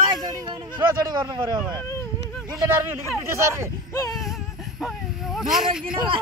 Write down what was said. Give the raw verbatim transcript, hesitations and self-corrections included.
सयचोटि गर्नु पर्यो अब। इन्डियन आर्मी हुने कि ब्रिटिस आर्मी?